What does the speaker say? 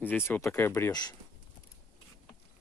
Здесь вот такая брешь.